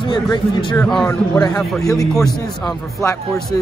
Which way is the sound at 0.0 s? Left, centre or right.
Centre.